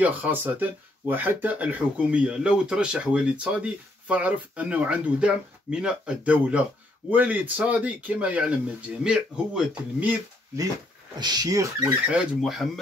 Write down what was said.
خاصة وحتى الحكومية. لو ترشح وليد صادي فاعرف أنه عنده دعم من الدولة. وليد صادي كما يعلم الجميع هو تلميذ للشيخ والحاج محمد.